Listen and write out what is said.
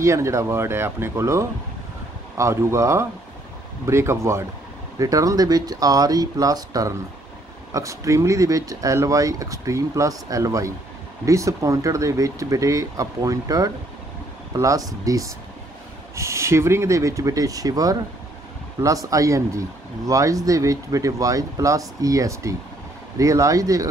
EN جیہڑا ورڈ ہے اپنے کول آ جاؤ گا break up word. Return دے وچ RE plus turn. Extremely دے وچ LY، extreme plus LY۔ Disappointed دے وچ بیٹے اپوائنٹڈ پلس ڈس۔ شیورنگ دے وچ بیٹے شور پلس ING۔ Wise دے وچ بیٹے wise plus EST۔ Realise دے۔